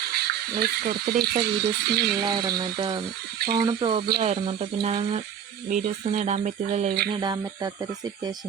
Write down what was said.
Guys, കുറച്ച് days വീഡിയോസൊന്നും ഇല്ലായിരുന്നു കേട്ടോ. ഫോണ് പ്രോബ്ലം ആയിരുന്നു കേട്ടോ. പിന്നെ അതൊന്നും വീഡിയോസൊന്നും ഇടാൻ പറ്റില്ല, ലൈവൊന്നും ഇടാൻ പറ്റാത്തൊരു സിറ്റുവേഷൻ.